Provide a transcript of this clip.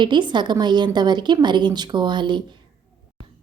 సగం అయ్యేంత వరకు మరిగించుకోవాలి.